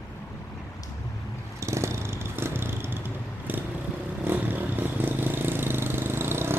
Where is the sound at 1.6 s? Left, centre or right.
Right.